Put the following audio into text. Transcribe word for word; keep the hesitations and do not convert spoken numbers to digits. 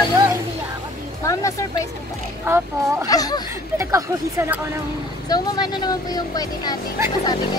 Ay, hindi ako dito. Ma'am, na-surprise po ba kayo? Opo. Pinagpapawisan ako ng... So, ma'am, ano naman po yung pwede natin masabi?